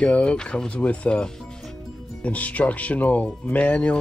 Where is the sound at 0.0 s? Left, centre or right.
Left.